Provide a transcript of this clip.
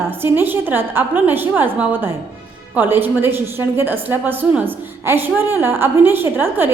सिनेक्षेत्रात आपलं नशीब आजमावत आहे. कॉलेजमध्ये शिक्षण घेत असल्यापासूनच ऐश्वर्याला अभिनय क्षेत्रात करिअर.